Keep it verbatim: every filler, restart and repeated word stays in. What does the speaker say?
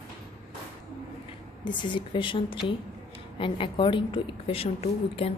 This is equation three, and according to equation two we can.